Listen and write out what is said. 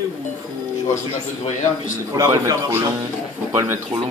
Ou il faut Je rajoute un peu de gruyère, puis c'est Faut pas le mettre trop long. Faut pas le mettre trop long.